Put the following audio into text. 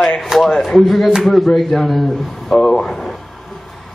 What? We forgot to put a breakdown in it. Oh.